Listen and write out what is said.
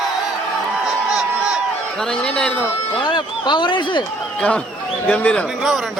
Sir, എങ്ങനെയുണ്ടായിരുന്നു? ഗംഭീരം.